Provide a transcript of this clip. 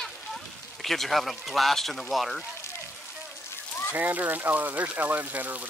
The kids are having a blast in the water. Xander and Ella, there's Ella and Xander over